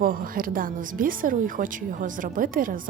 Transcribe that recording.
Гердану з бісеру і хочу його зробити разом.